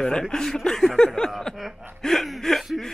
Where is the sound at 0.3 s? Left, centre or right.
Centre.